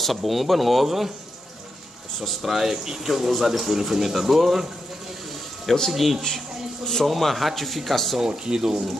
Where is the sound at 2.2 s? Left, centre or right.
Centre.